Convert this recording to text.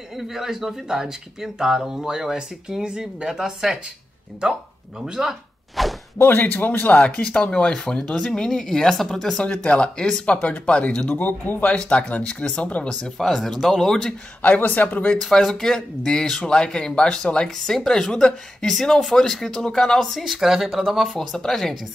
E ver as novidades que pintaram no iOS 15 Beta 7. Então, vamos lá! Bom, gente, vamos lá. Aqui está o meu iPhone 12 mini e essa proteção de tela, esse papel de parede do Goku vai estar aqui na descrição para você fazer o download. Aí você aproveita e faz o quê? Deixa o like aí embaixo, seu like sempre ajuda. E se não for inscrito no canal, se inscreve aí para dar uma força pra gente.